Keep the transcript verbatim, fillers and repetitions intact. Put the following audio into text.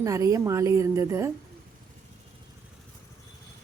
நிறைய மாலை இருந்தது.